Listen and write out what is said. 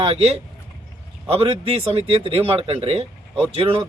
ಆಗಿ ಅಭಿವೃದ್ಧಿ ಸಮಿತಿ ಅಂತ ನೀವು ಮಾಡ್ಕೊಂಡ್ರಿ, ಅವ್ರು.